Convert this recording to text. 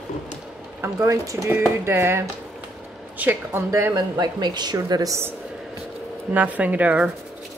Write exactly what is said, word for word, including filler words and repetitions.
I'm going to do the check on them and like make sure there is nothing there.